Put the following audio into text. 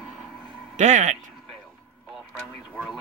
Damn it! Mission failed. All friendlies were eliminated.